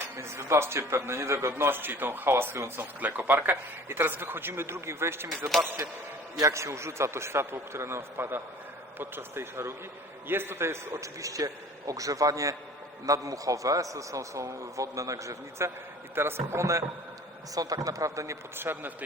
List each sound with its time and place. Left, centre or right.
0.2 s a man's voice: right
6.4 s a man's voice: right
17.5 s speech: right
18.5 s a man's voice: right